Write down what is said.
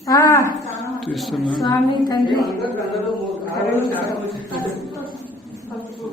తీస్తున్నా. స్వామి తండ్రి.